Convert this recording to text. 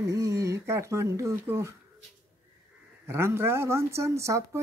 नि काठमाडौँको राम्रा भन्छन् सबै।